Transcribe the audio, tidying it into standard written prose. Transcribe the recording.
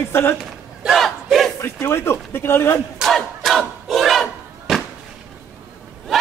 Sangat tragis. Peristiwa itu dikenal dengan Pertempuran.